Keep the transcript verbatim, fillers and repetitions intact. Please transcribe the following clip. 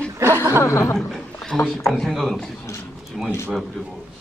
하고 싶은 생각은 없으신지 질문이 있고요. 그리고.